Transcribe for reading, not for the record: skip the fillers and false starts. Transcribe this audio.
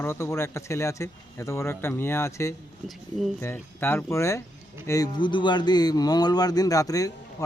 অত বড় একটা ছেলে আছে, এত বড় একটা মেয়ে আছে। তারপরে এই বুধবার দিন, মঙ্গলবার দিন রাত্রে।